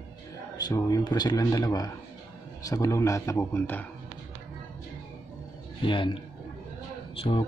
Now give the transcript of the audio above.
So yung pressure lang dalawa, sa gulong lahat napupunta. Yan. So